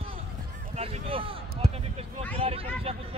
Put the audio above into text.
Domnul arbitru, poate un pic și cu ochelarii, că nu și-a pus.